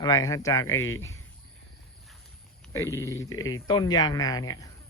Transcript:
อะไรฮะจากไอ้ ต้นยางนาเนี่ย